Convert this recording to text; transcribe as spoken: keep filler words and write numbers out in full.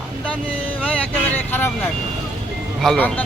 আমদানি ভাই একেবারে খারাপ না। ভালো। আমদানি।